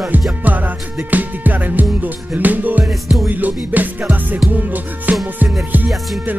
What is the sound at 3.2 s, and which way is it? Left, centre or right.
Music, right.